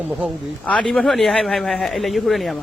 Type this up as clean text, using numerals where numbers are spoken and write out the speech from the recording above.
မဟုတ်ဘူး။ အာဒီမထွက်နေဟဲ့ဟဲ့ဟဲ့အဲ့လက်ညှိုးထိုးတဲ့နေရာမှာ။